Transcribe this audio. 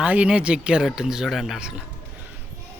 ఆయనే చెక్కారట్టుంది చూడండి అసలు.